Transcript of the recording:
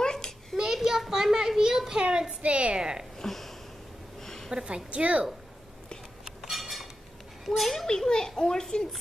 Maybe I'll find my real parents there. What if I do? Why do we let orphans